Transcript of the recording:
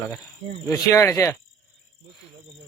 લાગે. શિયાળ છે.